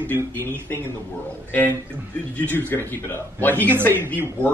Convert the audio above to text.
Do anything in the world, and YouTube's gonna keep it up. Like, he can say the worst.